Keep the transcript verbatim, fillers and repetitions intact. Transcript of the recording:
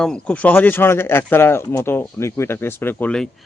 খুব সহজেই ছড়ানো যায়, একতারা মতো লিকুইড একটা স্প্রে করলেই।